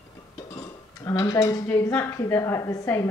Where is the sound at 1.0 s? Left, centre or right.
Centre.